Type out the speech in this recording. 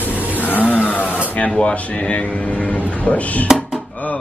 Hand washing push. Oh.